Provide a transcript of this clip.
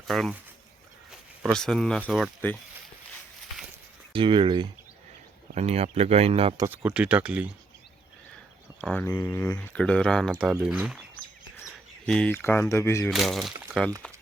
सकाळ प्रसन्न असं वाटतंय. जी वेळ आहे आणि आपल्या गायींना आताच कुटी टाकली आणि इकडं रानात आलोय मी. ही कांदा भिजवला काल.